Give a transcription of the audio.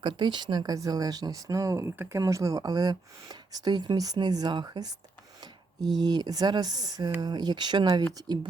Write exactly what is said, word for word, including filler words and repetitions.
Наркотична якась залежність, ну, таке можливо, але стоїть міцний захист. І зараз, е, якщо навіть і